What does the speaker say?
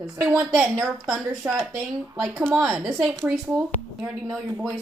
I want that Nerf Thundershot thing. Like, come on, this ain't preschool. You already know your boy's.